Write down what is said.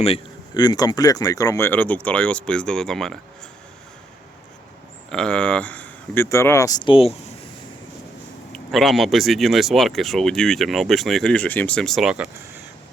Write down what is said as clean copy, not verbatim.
Він комплектний, кроме редуктора, його спиздили до мене. Бітера, стол. Рама без єдиної сварки, що удивительно, обычно їх ріжеш, їм всім срака.